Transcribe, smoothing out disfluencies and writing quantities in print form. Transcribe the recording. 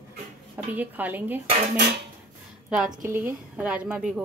अभी ये खा लेंगे। और मैंने रात के लिए राजमा भिगो।